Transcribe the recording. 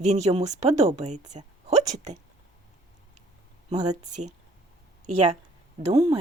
Він йому сподобається. Хочете? Молодці. Я думаю,